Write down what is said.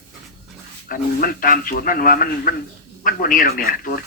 กันมันตามสูตรมันว่ามันบ่หนี้หรอกเนี่ยตัว